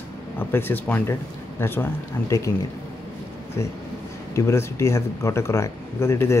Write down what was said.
Apex is pointed, that's why I'm taking it. See, tuberosity has got a crack because it is